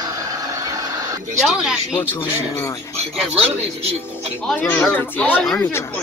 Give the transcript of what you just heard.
Yelling at me. What's going on? To get rid of these people. All I hear is your voice.